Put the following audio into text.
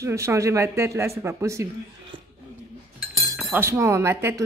Je vais changer ma tête là, c'est pas possible. Franchement, ma tête.